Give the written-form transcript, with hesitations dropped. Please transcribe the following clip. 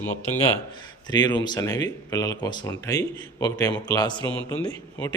మొత్తంగా 3 రూమ్స్ అనేవి పిల్లల కోసం ఉంటాయి. ఒకటేమో క్లాస్ రూమ్ ఉంటుంది, ఒకటి.